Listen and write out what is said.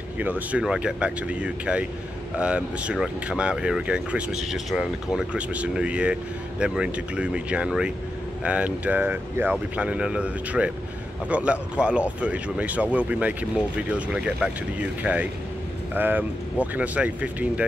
You know, the sooner I get back to the UK, the sooner I can come out here again. Christmas is just around the corner, Christmas and New Year. Then we're into gloomy January. And yeah, I'll be planning another trip. I've got quite a lot of footage with me, so I will be making more videos when I get back to the UK. What can I say? 15 days.